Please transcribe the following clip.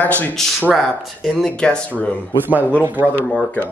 Actually trapped in the guest room with my little brother Marco.